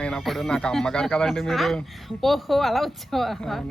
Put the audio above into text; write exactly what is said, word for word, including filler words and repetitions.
అయినప్పుడు నాకు అమ్మగారు కదండి మీరు. ఓహో, అలా వచ్చావా?